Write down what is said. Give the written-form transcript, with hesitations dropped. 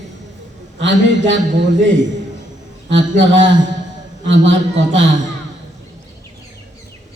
আমি যা বলি আপনারা আমার কথা।